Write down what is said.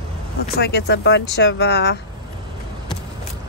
Looks like it's a bunch of